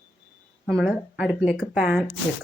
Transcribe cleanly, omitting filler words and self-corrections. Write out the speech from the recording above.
നമ്മൾ അടുപ്പിലേക്ക് പാൻ വെക്കുക.